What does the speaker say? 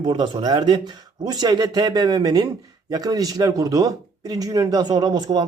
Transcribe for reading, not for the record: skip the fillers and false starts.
Burada sona erdi. Rusya ile TBMM'nin yakın ilişkiler kurduğu 1. İnönü'den sonra Moskova.